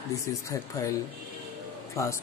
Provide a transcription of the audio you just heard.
This is fact file Flask.